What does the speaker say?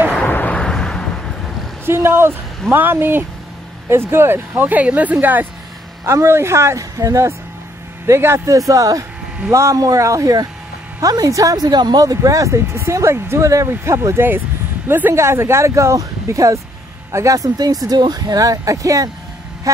She knows mommy is good. Okay, listen, guys, I'm really hot, and thus they got this lawnmower out here. How many times are they gonna mow the grass? It seems like they do it every couple of days. Listen, guys, I gotta go because I got some things to do, and I can't.